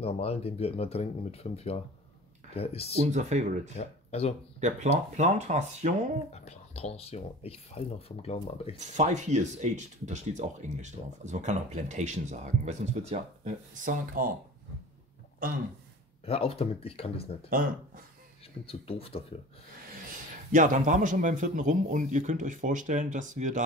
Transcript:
Normalen, den wir immer trinken mit 5 Jahren. Der ist unser Favorite. Ja, also der Plantation. Plantation. Ich falle noch vom Glauben, aber echt. 5 years aged. Und da steht es auch Englisch drauf. Also man kann auch Plantation sagen, weil sonst wird es ja cinq ans. Hör auf damit, ich kann das nicht. Ich bin zu doof dafür. Ja, dann waren wir schon beim vierten Rum und ihr könnt euch vorstellen, dass wir da